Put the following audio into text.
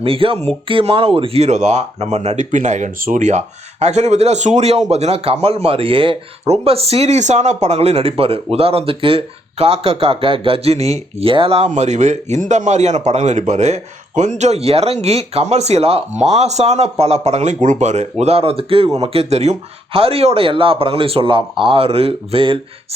மிக முக்கியமான ஒரு ஹீரோ தான் நம்ம நடிப்பின் நாயகன் சூர்யா. ஆக்சுவலி பார்த்தீங்கன்னா சூர்யாவும் பார்த்தீங்கன்னா கமல் மாதிரியே ரொம்ப சீரியஸான படங்களையும் நடிப்பார். உதாரணத்துக்கு காக்க காக்க, கஜினி, ஏழாம் அறிவு இந்த மாதிரியான படங்கள் நடிப்பார். கொஞ்சம் இறங்கி கமர்ஷியலாக மாசான பல படங்களையும் கொடுப்பாரு. உதாரணத்துக்கு நமக்கே தெரியும், ஹரியோட எல்லா படங்களையும் சொல்லலாம். ஆறு, வேல்,